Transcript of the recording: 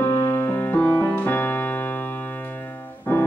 (no speech)